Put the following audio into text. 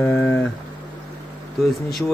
То есть ничего.